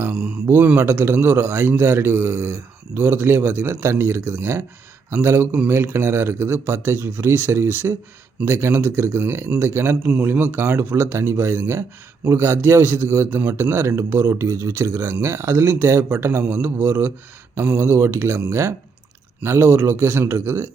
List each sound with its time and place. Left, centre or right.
0.1 s mantra: centre
0.4 s a man's voice: right
10.0 s speech: centre
10.2 s a man's voice: right